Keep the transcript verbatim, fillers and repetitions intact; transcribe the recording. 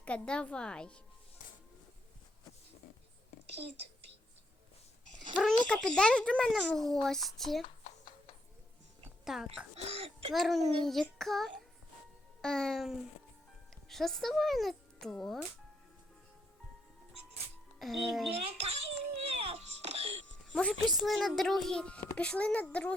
Давай. Піду, піду. Вероніка, підеш до мене в гості? Так. Вероніка. Ем, що з тобою не то? Е, Тебе конец. Може, пішли на другий, пішли на другий.